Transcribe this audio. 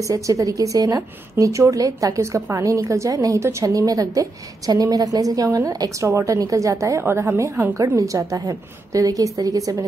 इसे अच्छे तरीके से है ना निचोड़ ले ताकि उसका पानी निकल जाए, नहीं तो छन्नी में रख दे। छन्नी में रखने से क्या होगा ना, एक्स्ट्रा वाटर निकल जाता है और हमें हंकड़ मिल जाता है। तो देखिए इस तरीके से मैंने।